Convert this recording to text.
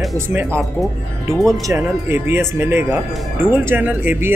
उसमें आपको dual channel ABS मिलेगा। Dual channel ABS।